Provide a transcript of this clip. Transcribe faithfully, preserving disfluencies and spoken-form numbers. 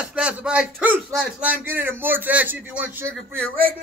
Glass of ice, two slice lime. Get it at Mort's Ash if you want sugar-free or regular.